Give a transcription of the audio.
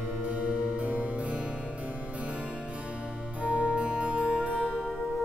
(no speech)